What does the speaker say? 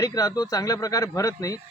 राहतो, चांगल्या प्रकारे भरत नाही.